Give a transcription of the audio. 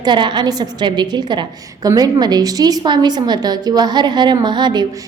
करा आणि सबस्क्राईब देखील करा. कमेंटमध्ये श्री स्वामी समर्थ किंवा हर हर महादेव.